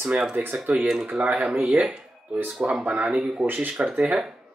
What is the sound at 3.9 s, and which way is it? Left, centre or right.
Speech, right.